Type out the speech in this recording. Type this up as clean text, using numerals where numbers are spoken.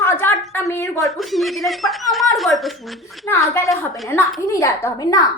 হাজারটা মেয়ের গল্প শুনিয়ে দিলেন, এবার আমার গল্প শুনুন। না গেলে হবে না, না এনেই দাঁড়াতে হবে না।